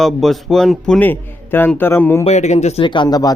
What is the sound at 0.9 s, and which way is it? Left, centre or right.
A man's voice, left.